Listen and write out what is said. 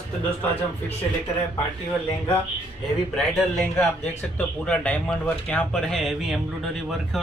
तो दोस्तों आज हम फिर से लेकर आए party wear lehenga, heavy bridal lehenga. आप देख सकते हो पूरा डायमंड वर्क यहाँ पर है, heavy embroidery work है।